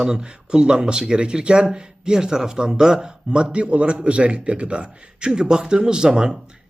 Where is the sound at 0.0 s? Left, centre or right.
Centre.